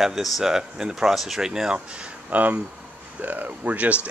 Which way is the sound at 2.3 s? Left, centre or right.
Right.